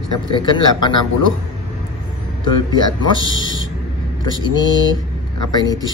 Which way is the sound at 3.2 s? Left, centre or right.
Left.